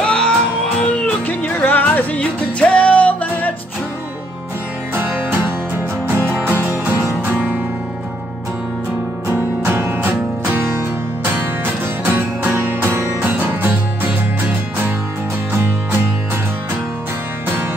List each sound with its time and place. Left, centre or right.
0.0 s music: centre
4.9 s music: right
7.3 s music: centre
9.7 s music: right
12.0 s music: right